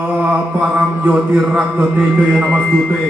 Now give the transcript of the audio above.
Param Jyoti Rakta Tejoya Namastute.